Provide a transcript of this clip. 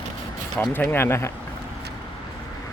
พร้อมใช้งานนะฮะ